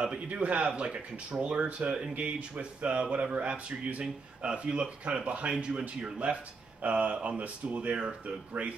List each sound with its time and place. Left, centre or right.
0.3 s speech: right
0.7 s speech: centre; by 8.7 s right